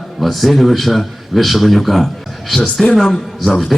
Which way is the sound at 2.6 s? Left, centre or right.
Centre.